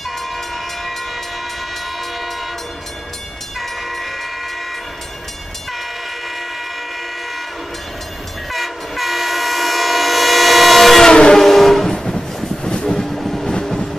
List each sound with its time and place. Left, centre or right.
3.5 s train: centre
8.5 s train: centre
11.1 s train: left
11.3 s train: centre
11.9 s train: left
13.0 s vehicle: centre
13.5 s vehicle: left